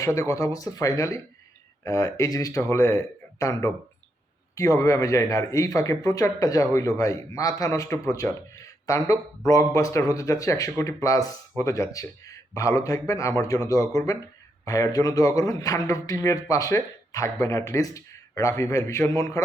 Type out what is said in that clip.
সাথে কথা বলছে। ফাইনালি এই জিনিসটা হলে তাণ্ডব কি হবে আমি জানি না। আর এই ফাঁকে প্রচারটা যা হইলো ভাই, মাথা নষ্ট প্রচার। তাণ্ডব ব্লকবাস্টার হতে যাচ্ছে, 100 কোটি প্লাস হতে যাচ্ছে। ভালো থাকবেন, আমার জন্য দোয়া করবেন, ভাইয়ার জন্য দোয়া করবেন, তাণ্ডব টিমের পাশে থাকবেন অ্যাটলিস্ট। রাফি ভাইয়ের ভীষণ মন খারাপ।